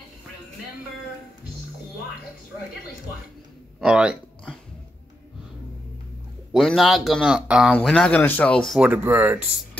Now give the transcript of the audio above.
Remember squat. That's right. Diddly squat. All right. We're not gonna show For the Birds.